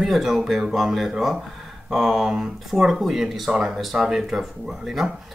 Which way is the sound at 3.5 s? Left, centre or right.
Centre.